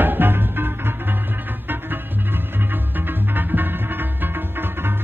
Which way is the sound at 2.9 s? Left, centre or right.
Right.